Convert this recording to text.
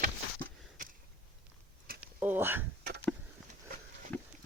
О.